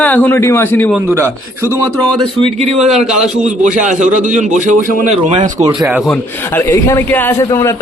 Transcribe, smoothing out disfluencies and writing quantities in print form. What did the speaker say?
এখনো ডিম আসেনি বন্ধুরা, শুধুমাত্র আমাদের সুইট গিরিবাজ আর কালা সবুজ বসে আছে, ওরা দুজন বসে বসে মানে রোম্যান্স করছে এখন। আর এইখানে কে আছে তোমরা?